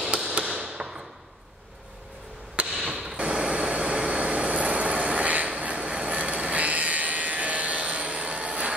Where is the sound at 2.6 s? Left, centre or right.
Right.